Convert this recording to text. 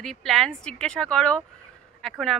যদি প্ল্যানস জিজ্ঞাসা করো, এখন।